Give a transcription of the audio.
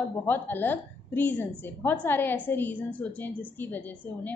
बहुत अलग रीज़न से। बहुत सारे ऐसे रीजंस होते हैं जिसकी वजह से उन्हें।